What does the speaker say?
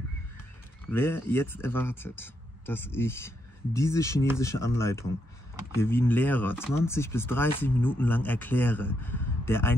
Wer jetzt erwartet, dass ich diese chinesische Anleitung hier wie ein Lehrer 20 bis 30 Minuten lang erkläre, der ein